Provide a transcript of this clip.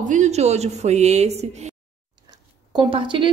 O vídeo de hoje foi esse. Compartilhe.